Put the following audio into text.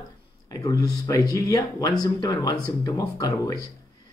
I told you Spigelia, one symptom and one symptom of Carbo veg.